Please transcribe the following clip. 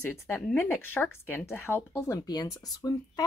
Suits that mimic shark skin to help Olympians swim faster.